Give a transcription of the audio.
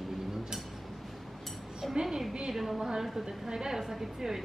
に飲んじゃう。締めにビール飲まはる人って大概お酒強い。